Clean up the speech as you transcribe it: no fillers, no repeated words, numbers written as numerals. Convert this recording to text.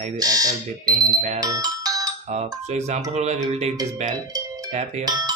Like the Airtel, beeping, bell, hub. So example for guys, we will take this bell, tap here.